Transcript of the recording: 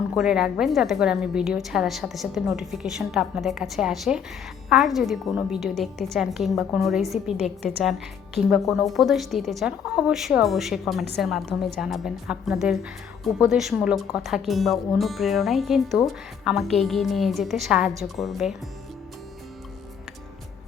করে রাখবেন, যাতে করে আমি ভিডিও ছাড়ার সাথে সাথে নোটিফিকেশনটা আপনাদের কাছে আসে। আর যদি কোনো ভিডিও দেখতে চান কিংবা কোনো রেসিপি দেখতে চান কিংবা কোনো উপদেশ দিতে চান, অবশ্যই অবশ্যই কমেন্টসের মাধ্যমে জানাবেন। আপনাদের উপদেশমূলক কথা কিংবা অনুপ্রেরণাই কিন্তু আমাকে এগিয়ে নিয়ে যেতে সাহায্য করবে।